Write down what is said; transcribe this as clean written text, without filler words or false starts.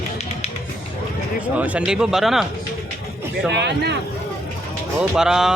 So, 1,000 bara na. So, oh, para.